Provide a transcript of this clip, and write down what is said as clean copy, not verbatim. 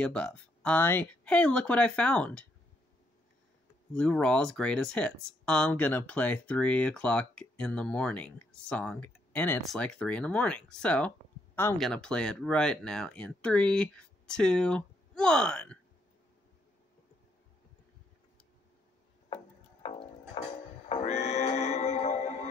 Above. Hey, look what I found. Lou Rawls' Greatest Hits. I'm gonna play 3 o'clock in the morning song, and it's like 3 in the morning. So I'm gonna play it right now in 3, 2, 1.